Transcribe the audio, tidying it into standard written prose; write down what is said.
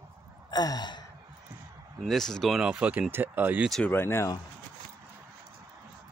And this is going on fucking YouTube right now.